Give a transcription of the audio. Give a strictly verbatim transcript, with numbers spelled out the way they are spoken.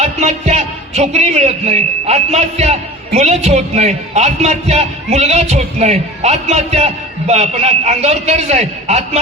आत्महत्या छोकरी मिळत नाही, आत्महत्या मुलंच होत नाही, आत्महत्या मुलगाच होत नाही, आत्महत्या ब- पण अंगावर कर्ज आहे, आत्मा.